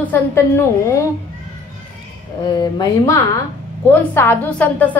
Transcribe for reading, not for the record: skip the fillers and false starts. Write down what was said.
संतनु महिमा कोण साधू संत.